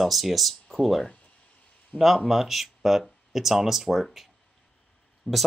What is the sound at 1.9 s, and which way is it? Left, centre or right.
Speech, centre.